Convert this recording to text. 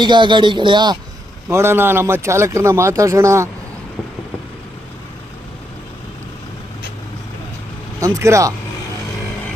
ಈಗ ಗಾಡಿ ಗೆಳೆಯ, ನೋಡೋಣ, ನಮ್ಮ ಚಾಲಕರನ್ನ ಮಾತಾಡ್ಸೋಣ. ನಮಸ್ಕಾರ.